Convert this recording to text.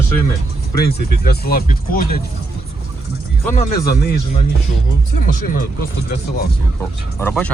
Машини, в принципі, для села підходять. Вона не занижена, нічого. Це машина просто для села. Робоча.